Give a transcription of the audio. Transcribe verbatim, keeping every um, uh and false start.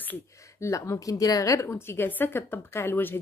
لا، ممكن ديريها غير وانت جالسة كتطبقيها على الوجه.